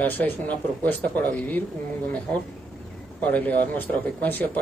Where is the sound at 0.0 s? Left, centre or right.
Left.